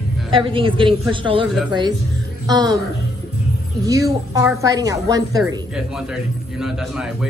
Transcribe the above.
Everything is getting pushed all over the place. You are fighting at 130. Yes, 130. You know, that's my weight.